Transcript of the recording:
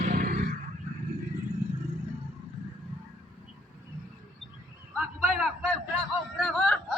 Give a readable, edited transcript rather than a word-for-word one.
વાઘુભાઈ, વાઘુભાઈ, ઉભા રાખો, ઉભા રાખો.